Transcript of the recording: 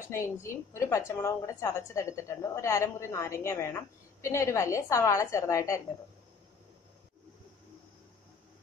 കഷ്ണം ഇഞ്ചിയും ഒരു പച്ചമുളകും കൂടെ ചതച്ചതെടുത്തിട്ടുണ്ട്. ഒരു അരമുറി നാരങ്ങ വേണം. പിന്നെ ഒരു വലിയ സവാള ചെറുതായിട്ട് അരിഞ്ഞത്.